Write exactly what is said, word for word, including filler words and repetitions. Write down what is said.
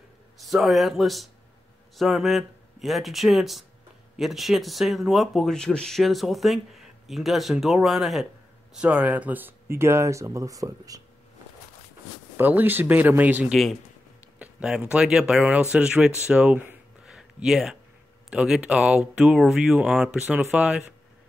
Sorry, Atlus. Sorry, man. You had your chance. You had the chance to say, you know what? We're just gonna share this whole thing. You guys can go right ahead. Sorry, Atlus. You guys are motherfuckers. But at least you made an amazing game. I haven't played yet, but everyone else said it's great, so yeah. I'll get I'll do a review on Persona five.